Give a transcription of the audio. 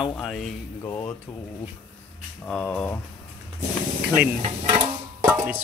Now I go to clean this.